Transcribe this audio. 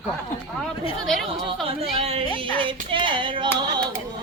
아, 벌써 내려오셨어, 어머니?